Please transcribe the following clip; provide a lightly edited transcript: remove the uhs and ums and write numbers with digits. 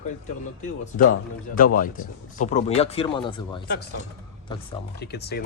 Альтернатива, це Да, можна взяти давайте. Це. Попробуємо. Як фірма називається? Так само. Так само. Тільки це.